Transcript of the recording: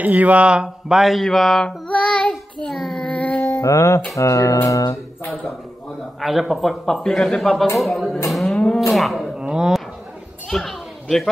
Eva, bye Eva. हाँ हाँ, आजा पापा, पप्पी कर दे पापा को। तो ब्रेकफास्ट।